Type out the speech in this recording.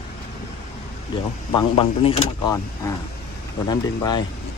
เดี๋ยวบังตรงนี้เข้ามาก่อน ตัวนั้นดึงไป